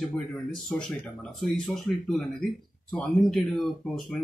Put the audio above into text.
చెప్పబోయేటువంటి socialite అనమాట. So ఈ socialite tool అనేది so unlimited post.